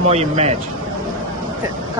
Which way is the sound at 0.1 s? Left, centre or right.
Centre.